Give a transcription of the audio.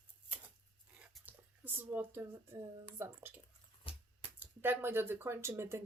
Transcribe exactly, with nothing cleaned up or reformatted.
Złotym y, zameczkiem. Tak, moi drodzy, kończymy ten.